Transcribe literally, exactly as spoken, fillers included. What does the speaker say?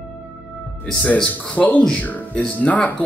It says closure is not going.